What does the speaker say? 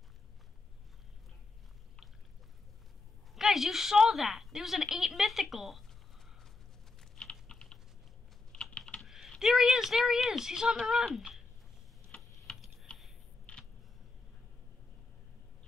Guys, you saw that. There was an 8 mythical. There he is, there he is. He's on the run.